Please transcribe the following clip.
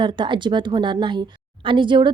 पदार्थ अजिबात होणार नाही. आणि जेवढं